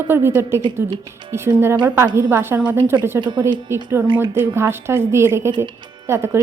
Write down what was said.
ওর ভিতর থেকে তুলি। কি সুন্দর আবার পাখির বাসার মতন ছোটো ছোটো করে একটু একটু ওর মধ্যে ঘাস টাস দিয়ে রেখেছে, যাতে করে।